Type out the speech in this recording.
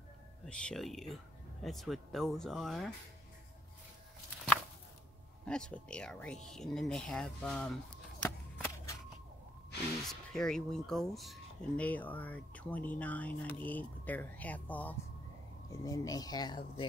I'll show you. That's what those are. That's what they are right here. And then they have these periwinkles, and they are $29.98, but they're half off. And then they have their